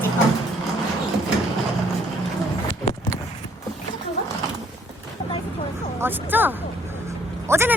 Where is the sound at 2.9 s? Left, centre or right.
Left.